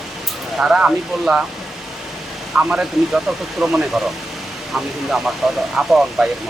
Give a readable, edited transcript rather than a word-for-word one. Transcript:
তারা আমি বললাম, আমারে তুমি যত শত্রু মনে করো, আমি কিন্তু আমার আপন ভাইয়ের মতো।